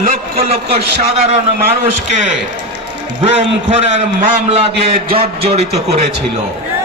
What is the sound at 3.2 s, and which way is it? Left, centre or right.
A man's voice, right.